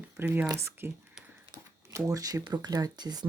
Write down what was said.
Прив'язки, порчі, прокляття.